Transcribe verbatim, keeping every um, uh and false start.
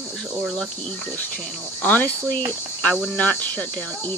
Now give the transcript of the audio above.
Or Lucky Eagle's channel. Honestly, I would not shut down either.